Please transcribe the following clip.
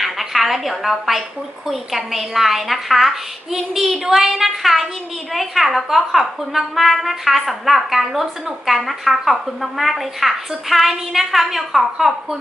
นะคะ แล้วเดี๋ยวเราไปพูดคุยกันในไลน์นะคะ ยินดีด้วยนะคะ ยินดีด้วยค่ะ แล้วก็ขอบคุณมากๆนะคะสำหรับการร่วมสนุกกันนะคะ ขอบคุณมากๆเลยค่ะ สุดท้ายนี้นะคะเมียวขอขอบคุณ